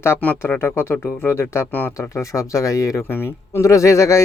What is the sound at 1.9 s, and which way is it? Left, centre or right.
Speech, left.